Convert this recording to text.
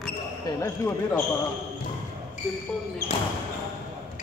Okay, let's do a bit of a simple makeup.